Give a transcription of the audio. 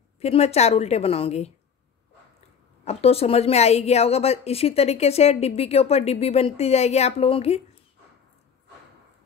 फिर मैं 4 उल्टे बनाऊंगी। अब तो समझ में आ ही गया होगा। बस इसी तरीके से डिब्बी के ऊपर डिब्बी बनती जाएगी आप लोगों की।